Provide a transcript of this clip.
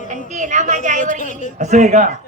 आणि ती ना माझ्या आईवर गेली. असं आहे का?